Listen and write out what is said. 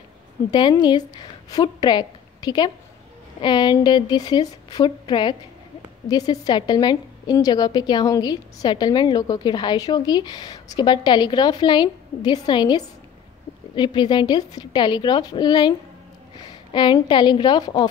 Then is foot track, ठीक है, and this is foot track, this is settlement. इन जगह पे क्या होंगी, सेटलमेंट, लोगों की रहाइश होगी। उसके बाद telegraph line, this sign is represent is telegraph line and telegraph.